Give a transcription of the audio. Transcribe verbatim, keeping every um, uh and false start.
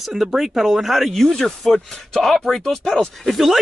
And the brake pedal and how to use your foot to operate those pedals. If you like